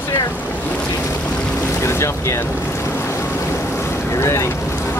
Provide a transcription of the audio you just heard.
Here. He's gonna jump again. Get ready.